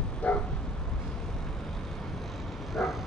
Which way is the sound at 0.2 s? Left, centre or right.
Left.